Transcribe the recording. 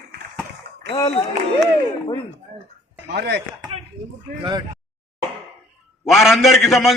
వారందరికీ సంబంధించి.